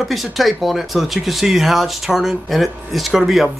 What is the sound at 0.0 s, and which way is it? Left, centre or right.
Speech, centre.